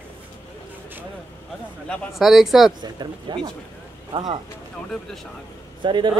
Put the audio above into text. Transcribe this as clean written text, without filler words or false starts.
Sir एक साथ centre में बीच में। हाँ हाँ सर इधर।